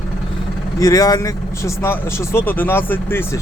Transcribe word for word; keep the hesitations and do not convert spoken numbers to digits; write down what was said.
І реальних шістсот одинадцять тисяч.